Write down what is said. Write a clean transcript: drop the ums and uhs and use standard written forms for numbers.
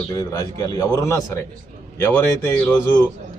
తెలియదు. రాజకీయాలు ఎవరున్నా సరే, ఎవరైతే ఈరోజు